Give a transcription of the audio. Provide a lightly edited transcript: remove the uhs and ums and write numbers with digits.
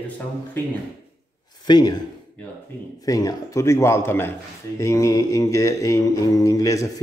São Finger. Finger. Ja, Finger. Finger, tudo igual também. Sim. Em inglês é.